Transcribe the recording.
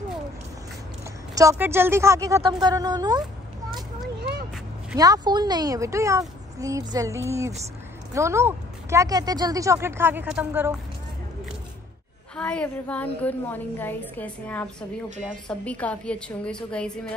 Chocolate जल्दी खा के ख़त्म करो नोनू। यहाँ फूल नहीं है बेटू, यहाँ लीव्स है, लीव्स। नोनू क्या कहते हैं, जल्दी चॉकलेट खा के ख़त्म करो। Hi everyone, good morning guys, कैसे हैं आप सभी? होपफुली आप सब भी काफ़ी अच्छे होंगे। सो गाइस, ये मेरा